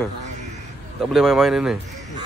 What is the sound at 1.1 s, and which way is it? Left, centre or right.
Speech, centre.